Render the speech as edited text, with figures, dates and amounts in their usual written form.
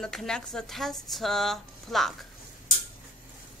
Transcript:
Connect the test plug.